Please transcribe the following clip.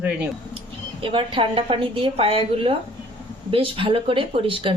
করে নেব। এবার ঠান্ডা পানি দিয়ে পায়াগুলো বেশ ভালো করে পরিষ্কার।